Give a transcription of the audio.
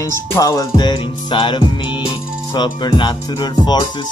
Power that inside of me, supernatural forces.